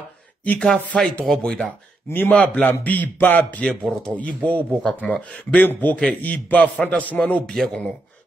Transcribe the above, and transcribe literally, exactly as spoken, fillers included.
I ka fa i tɔgɔ bɔ i da. N'i m'a bila, n b'i ba biɲɛ bɔrɔtɔ. I bɔ o bɔ ka kuma, n bɛ bo kɛ i ba Fanta Sumano biɲɛ kɔnɔ.